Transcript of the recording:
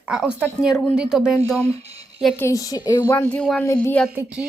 A ostatnie rundy to będą jakieś 1v1 bijatyki.